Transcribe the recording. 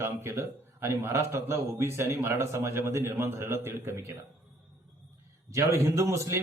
काम केलं आणि महाराष्ट्रातला ओबीसी आणि मराठा समाजामध्ये निर्माण झालेला तेढ कमी केला. ज्यावेळी हिंदू मुस्लिम.